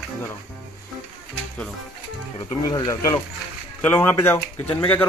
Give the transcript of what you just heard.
उधर आओ, चलो चलो तुम भी उधर जाओ, चलो चलो वहां पे जाओ, किचन में क्या करो।